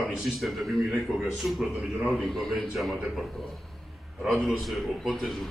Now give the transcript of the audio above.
Sistem da bi mi nekoga suprotno međunarodnim konvencijama deportovali. Radilo se o potezu.